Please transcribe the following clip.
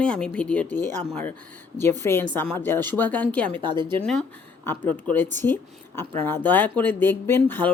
আমি ভিডিওটি আমার যে ফ্রেন্ডস, আমার যারা শুভাকাঙ্ক্ষী, আমি তাদের জন্য আপলোড করেছি। আপনারা দয়া করে দেখবেন, ভালো।